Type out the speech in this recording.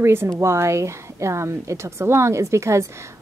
Reason why it took so long is because